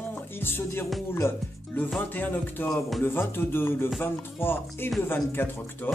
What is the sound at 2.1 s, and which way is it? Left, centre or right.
A man's voice, left.